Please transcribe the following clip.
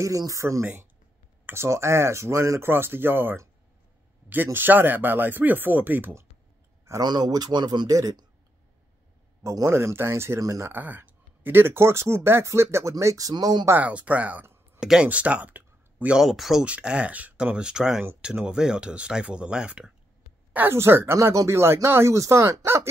Waiting for me. I saw Ash running across the yard, getting shot at by like 3 or 4 people. I don't know which one of them did it, but one of them things hit him in the eye. He did a corkscrew backflip that would make Simone Biles proud. The game stopped. We all approached Ash, some of us trying to no avail to stifle the laughter. Ash was hurt. I'm not going to be like, no, he was fine. No,